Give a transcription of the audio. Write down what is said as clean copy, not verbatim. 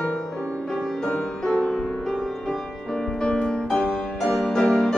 (no speech)